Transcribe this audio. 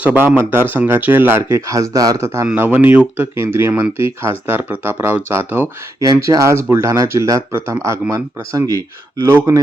लोकसभा मतदारसंघाचे लाडके खासदार तथा नवनियुक्त केंद्रीय मंत्री खासदार प्रतापराव जाधव यांचे आज बुलढाणा जिल्ह्यात प्रथम आगमन प्रसंगी लोकनेते.